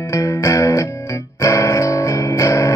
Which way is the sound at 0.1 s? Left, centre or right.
Left.